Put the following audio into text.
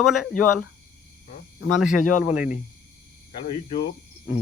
Boleh jual. Manusia jual boleh ini. Kalau hidup.